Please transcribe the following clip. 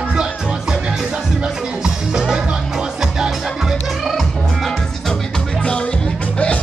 Don't know say me is a serious thing. You don't know say that. And this is how we do it, oh yeah.